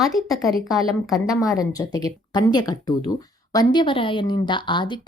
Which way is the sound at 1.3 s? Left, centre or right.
Centre.